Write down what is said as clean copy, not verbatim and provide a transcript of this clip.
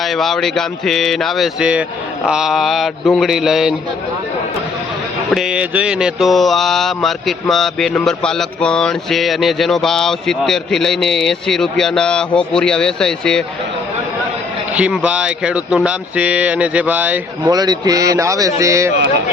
વાવડી ગામથી આવે છે આ ડુંગળી લઈને. આપણે જોઈએ ને તો આ માર્કેટમાં 2 નંબર પાલક પણ છે અને જેનો ભાવ 70થી લઈને 80 રૂપિયાના 100 પૂરિયા વેચાય છે. ખીમભાઈ ખેડૂતનું નામ છે અને જે ભાઈ મોલડીથી આવે છે.